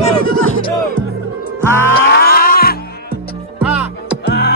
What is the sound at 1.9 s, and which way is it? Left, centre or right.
Music, left.